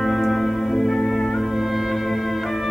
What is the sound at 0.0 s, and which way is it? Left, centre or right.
Music, centre.